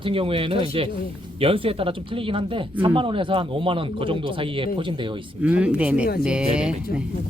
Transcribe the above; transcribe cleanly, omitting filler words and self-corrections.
같은 경우에는 이제 연수에 따라 좀 틀리긴 한데 3만 원에서 한 5만 원 그 정도 사이에 네. 포진되어 있습니다. 네네. 네. 네네네. 네.